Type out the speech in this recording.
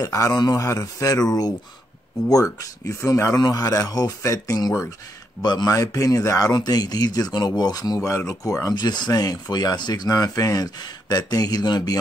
I don't know how the federal works. You feel me? I don't know how that whole Fed thing works. But my opinion is that I don't think he's just going to walk smooth out of the court. I'm just saying for y'all 6ix9ine fans that think he's going to be